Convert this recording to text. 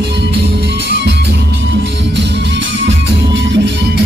(no speech)